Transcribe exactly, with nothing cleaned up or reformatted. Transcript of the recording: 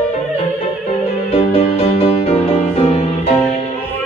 (no speech)